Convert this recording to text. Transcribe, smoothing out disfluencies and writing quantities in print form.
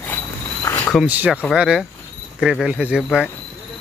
खोमसि जाखाबाय आरो ग्रेभेल होजोब्बाय।